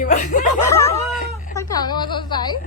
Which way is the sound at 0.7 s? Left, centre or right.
Centre.